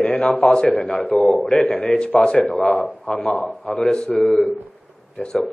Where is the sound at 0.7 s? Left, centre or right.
Left.